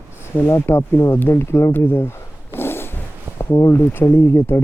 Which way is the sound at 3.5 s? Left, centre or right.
Left.